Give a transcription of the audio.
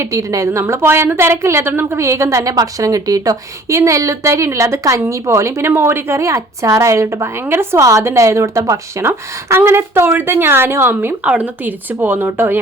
കിട്ടിയിട്ടുണ്ടായിരുന്നു. നമ്മൾ പോയന്ന് തിരക്കില്ലാത്തതുകൊണ്ട് നമുക്ക് വേഗം തന്നെ ഭക്ഷണം കിട്ടി കേട്ടോ. ഈ നെല്ലുത്തരി ഉണ്ടല്ലോ, അത് കഞ്ഞി പോലെ, പിന്നെ മോരുകറി അച്ചാറായിരുന്നു കേട്ടോ. ഭയങ്കര സ്വാദുണ്ടായിരുന്നു ഇവിടുത്തെ ഭക്ഷണം. അങ്ങനെ തൊഴുത് ഞാനും അമ്മയും അവിടുന്ന് തിരിച്ചു പോന്നു കേട്ടോ.